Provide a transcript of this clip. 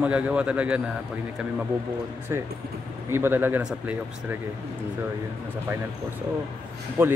Magagawa talaga na pag hindi kami mabubuo kasi yung iba talaga nasa playoffs talaga eh. So yun, nasa Final Four. So hopefully.